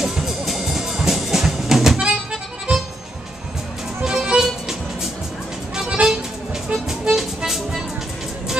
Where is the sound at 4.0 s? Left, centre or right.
Centre.